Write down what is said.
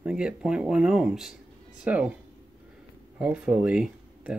I get 0.1 ohms. So hopefully